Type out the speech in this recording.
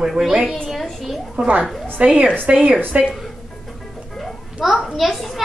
Wait, wait, wait. Yoshi. Hold on. Stay here. Stay here. Stay. Well, Yoshi's.